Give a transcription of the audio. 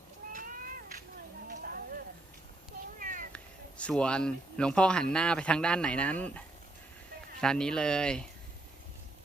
ส่วนหลวงพ่อหันหน้าไปทางด้านไหนนั้น ด้านนี้เลย